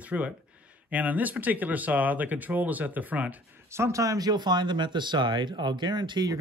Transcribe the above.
Through it. And on this particular saw, the control is at the front. Sometimes you'll find them at the side. I'll guarantee you're